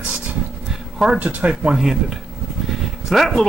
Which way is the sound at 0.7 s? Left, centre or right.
Centre.